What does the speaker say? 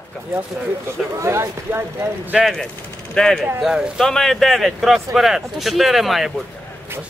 9. 9. Хто має 9? Крок вперед. 4 має бути.